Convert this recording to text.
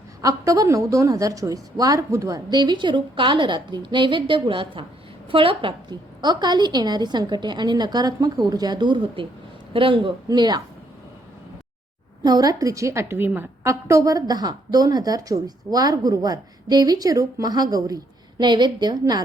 October 9, 2024, वार बुधवार. देवीचे रूप कालरात्री. नैवेद्य गुळाचा. फळप्राप्ती. अकाली येणारी संकटे आणि नकारात्मक ऊर्जा दूर होते. रंग निळा. नवरात्रीची आठवी माळ. ऑक्टोबर 10, 2024, वार गुरुवार. देवीचे रूप महागौरी. नैवेद्य नारळ.